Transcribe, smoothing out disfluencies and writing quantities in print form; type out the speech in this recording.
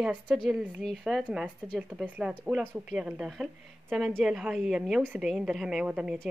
فيها 6 ديال الزليفات مع 6 ديال الطبيصلات ولا soupière لداخل. الثمن ديالها هي 170 درهم عوض.